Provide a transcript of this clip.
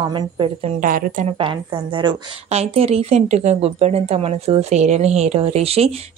Comments పెడుతుంటారు తన fans అందరూ. అయితే రీసెంట్గా గుప్పెడంత మనసు సీరియల్ హీరో రిషి.